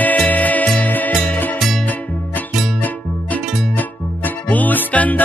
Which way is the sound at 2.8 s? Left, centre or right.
Left.